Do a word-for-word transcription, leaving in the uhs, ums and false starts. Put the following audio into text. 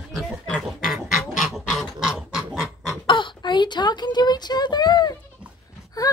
Oh, are you talking to each other?